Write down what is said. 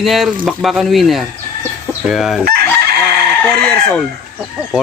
Winner, bakbakan winner. Ayan. 4 years old.